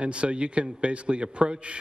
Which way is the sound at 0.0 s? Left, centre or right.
Right.